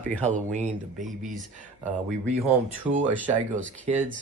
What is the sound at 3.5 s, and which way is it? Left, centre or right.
Speech, right.